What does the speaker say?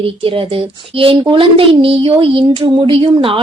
இருக்கிறது. என் குழந்தை, நீயோ இன்று முடியும்.